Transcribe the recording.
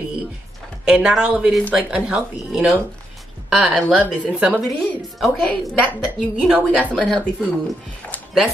And not all of it is like unhealthy, you know? I love this, and some of it is, okay? That you know, we got some unhealthy food. That's